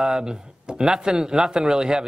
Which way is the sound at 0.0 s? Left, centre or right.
Centre.